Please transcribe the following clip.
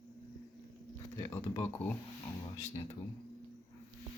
Tutaj od boku, o właśnie tu.